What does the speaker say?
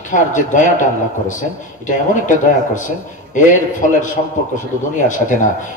যে দয়াটা আল্লাহ করেছেন, এটা এমন একটা দয়া করছেন, এর ফলের সম্পর্ক শুধু দুনিয়ার সাথে না।